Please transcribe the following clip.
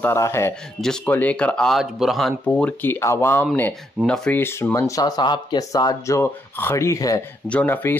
रहा है, जिसको लेकर आज बुरहानपुर की आवाम ने नफीस मंशा साहब के साथ जो खड़ी है, जो नफीस।